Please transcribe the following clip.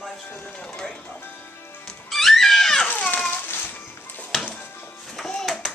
Much because then you'll break them.